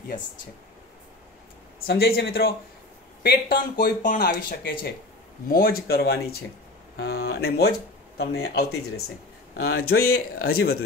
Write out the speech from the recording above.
Yes છે. સમજાય છે મિત્રો? પેટર્ન કોઈ પણ આવી શકે છે, મોજ કરવાની છે અને મોજ તમને આવતી જ રહેશે. જોઈએ હજી વધુ.